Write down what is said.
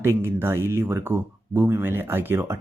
ಸ್ಟಾರ್ಟಿಂಗಿಂದ ಇಲ್ಲಿವರೆಗೂ ಭೂಮಿ ಮೇಲೆ ಆಗಿರೋ.